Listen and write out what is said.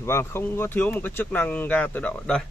Và không có thiếu một cái chức năng ga tự động. Đây.